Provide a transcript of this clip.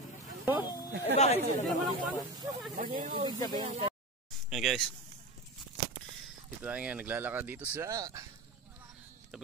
Eh bakit? Ayan guys. Dito tayo ngayon, naglalakad dito sa